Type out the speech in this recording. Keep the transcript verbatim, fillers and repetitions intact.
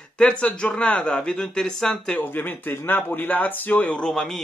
Terza giornata, vedo interessante ovviamente il Napoli-Lazio e un Roma-Milan.